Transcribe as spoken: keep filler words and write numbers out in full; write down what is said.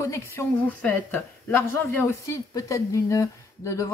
Connexion que vous faites. L'argent vient aussi peut-être d'une de, de